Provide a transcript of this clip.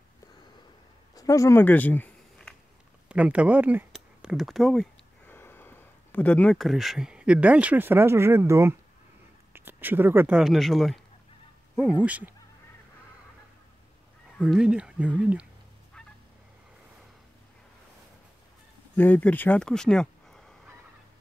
Сразу магазин. Промтоварный, продуктовый. Под одной крышей. И дальше сразу же дом. Четырехэтажный жилой. О, гуси. Увидим, не увидим. Я и перчатку снял.